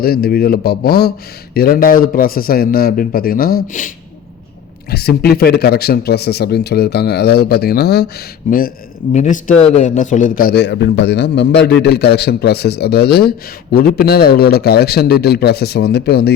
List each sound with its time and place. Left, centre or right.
0.0 s a man's voice: left